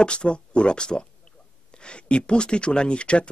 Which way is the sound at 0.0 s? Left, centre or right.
Left.